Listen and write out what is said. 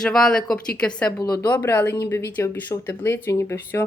Переживали, коб тільки все було добре, але ніби Вітя обійшов теплицю, ніби все.